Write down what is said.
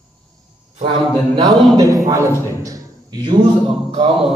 From the noun that follows it. Use a comma.